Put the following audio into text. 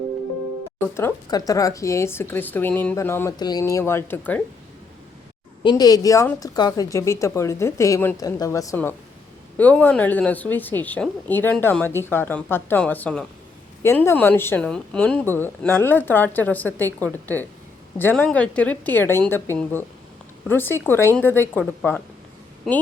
ஸ்தோத்திரம். கர்த்தராகிய இயேசு கிறிஸ்துவின் இன்ப நாமத்தில் இனிய வாழ்த்துக்கள். இன்றைய தியானத்திற்காக ஜெபித்த பொழுது தேவன் தந்த வசனம் யோவான் எழுதின சுவிசேஷம் 2ஆம் அதிகாரம் 10ஆம் வசனம். எந்த மனுஷனும் முன்பு நல்ல திராட்சை ரசத்தை கொடுத்து ஜனங்கள் திருப்தி அடைந்த பின்பு ருசி குறைந்ததை கொடுப்பான். நீ.